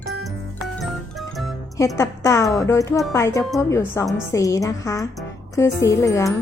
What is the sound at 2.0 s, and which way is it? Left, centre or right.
Speech, centre.